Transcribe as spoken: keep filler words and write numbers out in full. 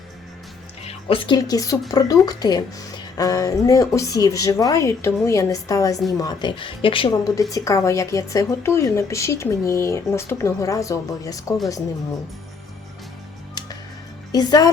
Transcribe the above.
Оскільки субпродукти не усі вживають, тому я не стала знімати. Якщо вам буде цікаво, як я це готую, напишіть мені, наступного разу обов'язково зніму. І зараз